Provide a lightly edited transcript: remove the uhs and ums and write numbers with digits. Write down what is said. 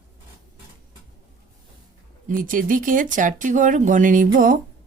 নিচের দিকে 4টি ঘর গণে নিব।